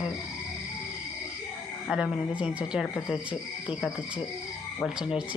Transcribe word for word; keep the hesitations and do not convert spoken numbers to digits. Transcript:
അലൂമിനിയത്തിന്റെ ചീനച്ചട്ടി അടുപ്പത്ത് വെച്ച് തീ കത്തിച്ച് വെളിച്ചെണ്ണ ഒഴിച്ച്.